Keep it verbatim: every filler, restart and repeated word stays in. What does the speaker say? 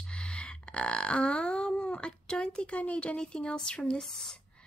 Um, I don't think I need anything else from this.